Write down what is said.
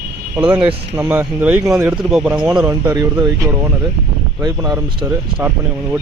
அவ்வளோதான் கைஸ், நம்ம இந்த வெஹிக்கிள் வந்து எடுத்துகிட்டு போக போகிறாங்க. ஓனர் வந்துட்டார். இவர் தான் வெஹிக்கிளோட ஓனர். ட்ரைவ் பண்ண ஆரம்பிச்சிட்டாரு. ஸ்டார்ட் பண்ணி வந்து.